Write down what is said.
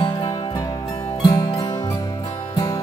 (no speech)